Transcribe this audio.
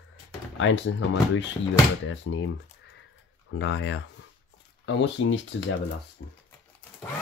Einzeln nochmal durchschiebe, wird er es nehmen. Von daher, man muss ihn nicht zu sehr belasten.